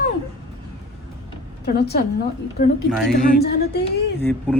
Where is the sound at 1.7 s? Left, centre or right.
Left.